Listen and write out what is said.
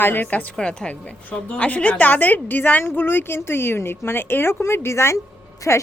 পার্লের কাজ করা থাকবে। আসলে তাদের ডিজাইনগুলোই কিন্তু ইউনিক, মানে এরকমের ডিজাইন।